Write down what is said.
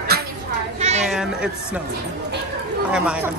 And it's snowing. Hi, Maya.